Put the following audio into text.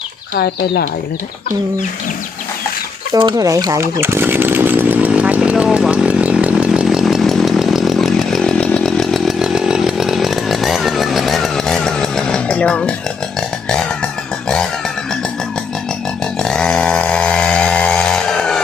ขายไปหลายเลยนะ โตเท่าไหร่ขายอยู่พี่ ขายเป็นโลบ่ ไปลอง